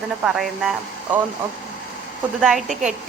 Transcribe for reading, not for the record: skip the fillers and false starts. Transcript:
അതിന് പറയുന്നത്. പുതുതായിട്ട് കെട്ടി.